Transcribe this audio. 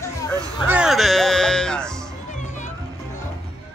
There it is.